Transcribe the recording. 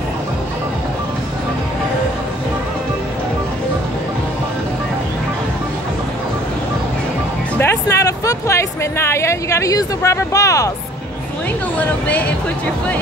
That's not a foot placement, Naya. You got to use the rubber balls. Swing a little bit and put your foot